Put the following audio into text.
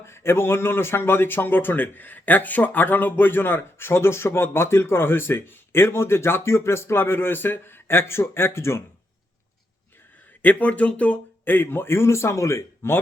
এবং অন্যান্য সাংবাদিক সংগঠনের 198 জনের সদস্যপদ বাতিল করা হয়েছে। এর মধ্যে জাতীয় প্রেস ক্লাবে রয়েছে 101 জন। এ পর্যন্ত এই ইউনূস আমলে।